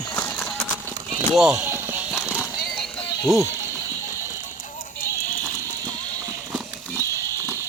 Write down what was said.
Wow.